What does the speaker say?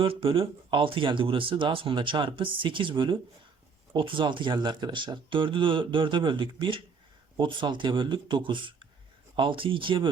4 bölü 6 geldi burası. Daha sonra çarpı 8 bölü 36 geldi arkadaşlar. 4'ü 4'e böldük 1. 36'ya böldük 9. 6'yı 2'ye böldük.